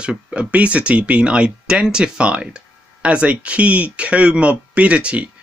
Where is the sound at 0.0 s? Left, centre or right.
Right.